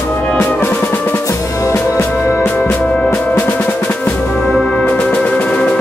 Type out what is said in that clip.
(no speech)